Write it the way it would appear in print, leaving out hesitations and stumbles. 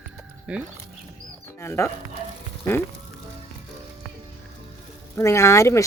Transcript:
കണ്ടോ? അപ്പോൾ നിങ്ങൾ ആരും.